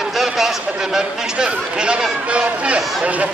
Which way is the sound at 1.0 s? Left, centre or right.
Centre.